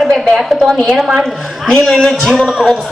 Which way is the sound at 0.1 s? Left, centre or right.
Centre.